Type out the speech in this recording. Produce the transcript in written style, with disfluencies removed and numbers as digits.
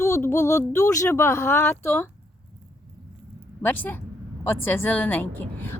Тут було дуже багато. Бачите? Оце зелененьке.